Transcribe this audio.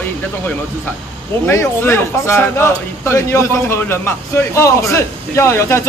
一，你在中和有没有资产？我没有，我没有房产啊。对，你有中和人嘛？所以哦，是要有在。